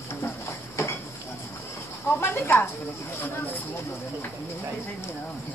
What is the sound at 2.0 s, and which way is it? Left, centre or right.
Speech, left.